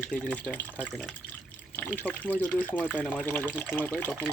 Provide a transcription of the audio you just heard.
সেই জিনিসটা থাকে না। আমি সবসময় যদিও সময় পাই না, মাঝে মাঝে যখন সময় পাই তখন।